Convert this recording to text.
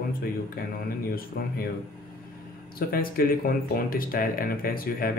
So you can on and use from here. So friends, click on font style and friends, you have